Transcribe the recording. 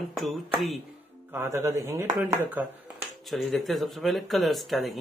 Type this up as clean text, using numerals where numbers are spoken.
2 3 कहाँ तक का देखेंगे? 20 तक का। चलिए देखते हैं सबसे पहले कलर्स क्या देखेंगे।